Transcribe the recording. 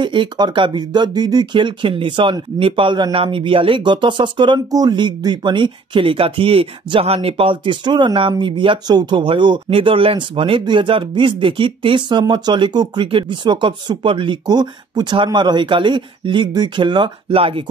एक अर्का विरुद्ध 2-2 खेल खेल्नेछन्। नेपाल र नामिबियाले गत संस्करणको लिग 2 पनि खेलेका थिए, जहाँ नेपाल तेस्रो र नामिबिया चौथो भयो। नेदरल्यान्ड्स भने 2020 देखि 23 सम्म चलेको क्रिकेट विश्वकप सुपर लिगको पुछारमा रहेकाले लिग 2 खेल्न लागेको।